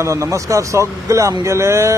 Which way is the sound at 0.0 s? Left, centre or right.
Right.